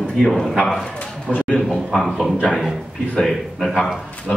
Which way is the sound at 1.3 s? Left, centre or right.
Left.